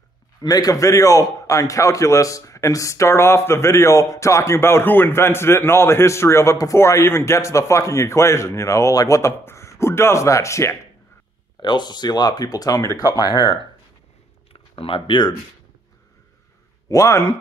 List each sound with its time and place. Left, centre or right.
0.4 s a man's voice: left
11.6 s speech: left
16.9 s a man's voice: left